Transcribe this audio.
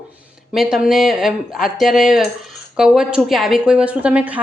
મેં તમને અત્યારે કહું જ છું કે આવી કોઈ વસ્તુ તમે ખા.